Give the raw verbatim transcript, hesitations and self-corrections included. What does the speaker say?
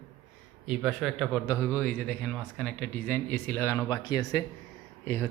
এই পাশেও একটা পর্দা হইব। এই যে দেখেন মাঝখানে একটা ডিজাইন, এসি লাগানো বাকি আছে। এই।